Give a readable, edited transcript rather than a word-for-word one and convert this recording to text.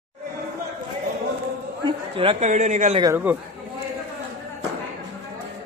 चिराग का वीडियो निकालने का, रुको.